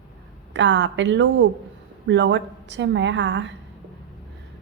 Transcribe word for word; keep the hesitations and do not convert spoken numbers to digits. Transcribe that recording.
เป็นรูปรถใช่ไหมคะ